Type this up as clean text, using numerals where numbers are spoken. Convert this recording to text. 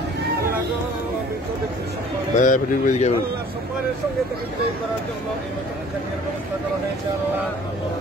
আল্লাহ গো, মৃত ব্যক্তির সম্মানের সঙ্গে তাকে বিদায় করার জন্য এই নতুন ব্যবস্থা করা হয়েছে আল্লাহ।